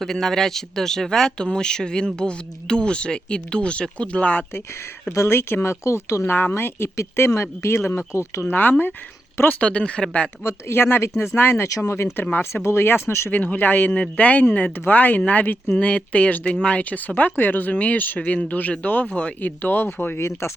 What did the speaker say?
Він навряд чи доживе, тому що він був дуже і дуже кудлатий, великими колтунами, і під тими білими колтунами просто один хребет. От я навіть не знаю, на чому він тримався. Було ясно, що він гуляє не день, не два і навіть не тиждень. Маючи собаку, я розумію, що він дуже довго і довго він.